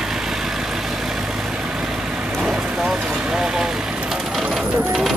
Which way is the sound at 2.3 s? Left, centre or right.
Centre.